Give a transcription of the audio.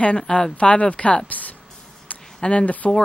Five of Cups. And then the Four